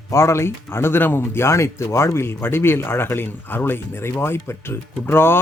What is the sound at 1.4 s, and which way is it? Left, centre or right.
Speech, left.